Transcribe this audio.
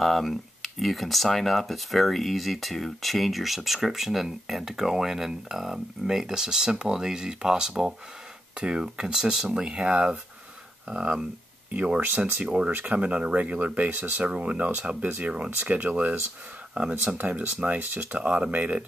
You can sign up. It's very easy to change your subscription and to go in and make this as simple and easy as possible to consistently have your Scentsy orders come in on a regular basis. Everyone knows how busy everyone's schedule is, and sometimes it's nice just to automate it.